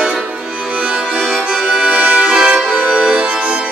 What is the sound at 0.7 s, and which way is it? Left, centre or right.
Music, right.